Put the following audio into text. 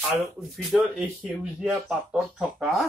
আৰু উদ্ভিদৰ এই সেউজীয়া পাতত থকা।